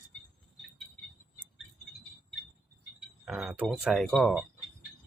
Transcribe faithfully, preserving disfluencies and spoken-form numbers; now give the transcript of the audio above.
อ่าถุงใส่ก็